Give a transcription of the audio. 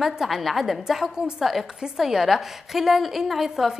عن عدم تحكم سائق في السيارة خلال انعطاف.